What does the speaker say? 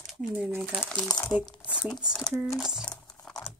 And then I got these big sweet stickers.